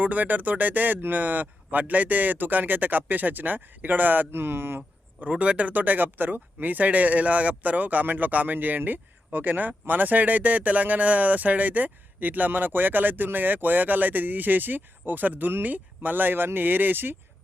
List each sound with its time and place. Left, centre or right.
0.0 s speech: right
5.3 s speech: right